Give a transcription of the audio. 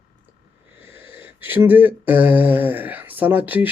Şimdi sanatçıyı.